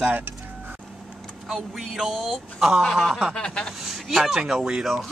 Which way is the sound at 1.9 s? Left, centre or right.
Centre.